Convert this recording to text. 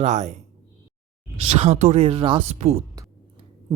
Roy, সাঁতরের Rajput.